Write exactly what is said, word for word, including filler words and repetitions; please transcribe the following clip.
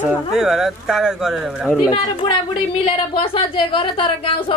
त्यही भएर कागज गरेर तिमीहरू बुढाबुढी मिलेर बस, जे गर, तर गाउँ।